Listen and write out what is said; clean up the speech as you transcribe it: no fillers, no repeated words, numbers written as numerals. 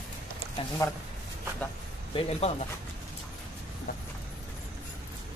Tension పడకు, దా వెళ్ళిపోదాం దా. దా.